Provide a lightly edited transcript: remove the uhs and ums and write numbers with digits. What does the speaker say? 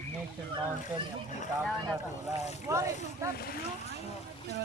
Nation Mountain, yung.